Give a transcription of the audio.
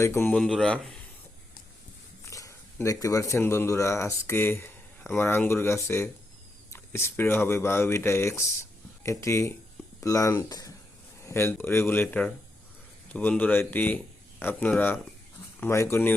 আলাইকুম বন্ধুরা, দেখতে পাচ্ছেন বন্ধুরা, আজকে আমার আঙ্গুর গাছে স্প্রে হবে বায়োভিটা এক্স। এটি plant health regulator. তো বন্ধুরা, এটি আপনারা মাইক্রো।